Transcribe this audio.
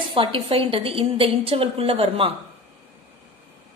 45ன்றது இந்த இன்டர்வல்குள்ள வருமா?